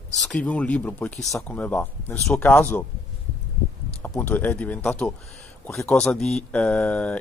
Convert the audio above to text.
Scrivi un libro, poi chissà come va. Nel suo caso, appunto, è diventato qualcosa di